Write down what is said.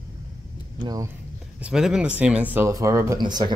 No, this might have been the same Instelliforma, but in the second